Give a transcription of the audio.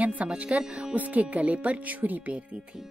समझकर उसके गले पर छुरी फेर दी थी।